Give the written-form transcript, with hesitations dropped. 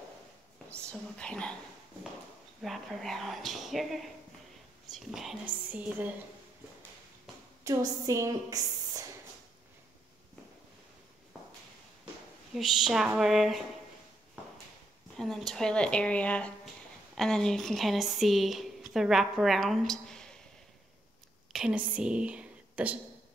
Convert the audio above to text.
So we'll kind of wrap around here so you can kind of see the dual sinks, your shower, and then toilet area. And then you can kind of see the wraparound, kind of see the